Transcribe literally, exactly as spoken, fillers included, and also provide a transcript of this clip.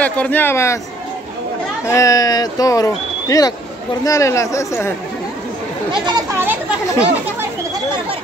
Corneabas. Eh, toro. Mira, corneale las esas. Mételas para adentro para que no salgan hacia afuera, que no salgan para afuera.